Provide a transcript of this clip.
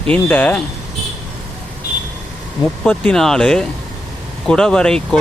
இந்த 34 குடவரை.